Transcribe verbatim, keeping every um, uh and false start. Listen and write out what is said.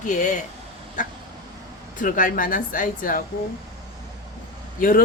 여기에 딱 들어갈 만한 사이즈하고 여러.